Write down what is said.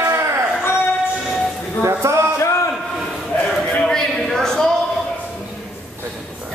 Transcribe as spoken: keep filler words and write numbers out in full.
That's up. John. There we go. Reversal.